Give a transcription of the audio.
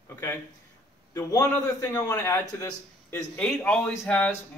Okay? The one other thing I want to add to this is 8 always has